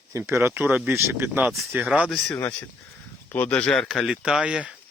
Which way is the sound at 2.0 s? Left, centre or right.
Centre.